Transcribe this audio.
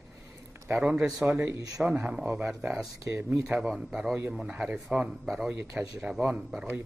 در آن رساله ایشان هم آورده است که می‌توان برای منحرفان، برای کجروان، برای.